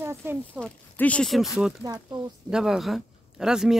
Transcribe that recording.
1700. 1700. Да, толстый. Давай, ага. Размер.